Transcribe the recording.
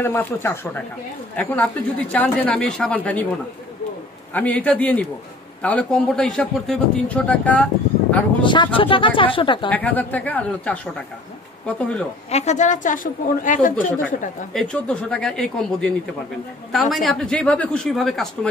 মাত্র 400 টাকা। এখন আপনি যদি চান যে আমি এই সাবানটা নিব না, আমি এটা দিয়ে নিব, তাহলে কম্বোটা হিসাব করতে হবে 300 টাকা আর হলো 700 টাকা, 400 টাকা, 1000 টাকা আর হলো 400 টাকা। কত হলো? 1000 আর 400, 1400 টাকা। এই 1400 টাকা এই কম্বো দিয়ে নিতে পারবেন। তার মানে আপনি যেভাবে খুশি ওইভাবে কাস্টমাইজ।